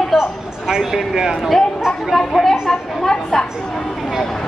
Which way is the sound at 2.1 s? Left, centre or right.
Centre.